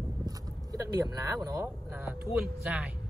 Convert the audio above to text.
Cái đặc điểm lá của nó là thuôn dài.